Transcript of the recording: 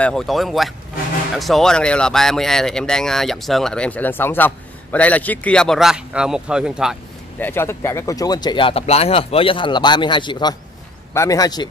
Hồi tối hôm qua. Bản số đang đeo là 30A thì em đang dặm sơn lại rồi em sẽ lên sóng sau. Và đây là chiếc Kia Pride, một thời huyền thoại để cho tất cả các cô chú anh chị tập lái ha, với giá thành là 32 triệu thôi. 32 triệu.